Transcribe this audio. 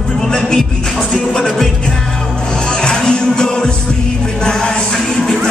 Will let me be. I'm still wondering how do you go to sleep at night? Sleep at night.